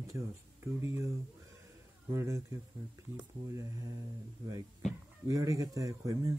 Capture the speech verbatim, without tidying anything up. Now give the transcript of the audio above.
To a studio. We're looking for people that have, like, we already got the equipment.